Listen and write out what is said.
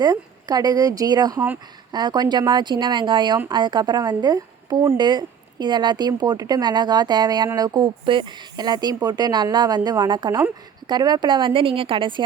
கடுகு, ஜீரகம், கொஞ்சமாக சின்ன வெங்காயம், அதுக்கப்புறம் வந்து பூண்டு, இது எல்லாத்தையும் போட்டுட்டு மிளகா, தேவையான அளவுக்கு உப்பு எல்லாத்தையும் போட்டு நல்லா வந்து வணக்கணும். கருவேப்பிலை வந்து நீங்கள் கடைசியாக.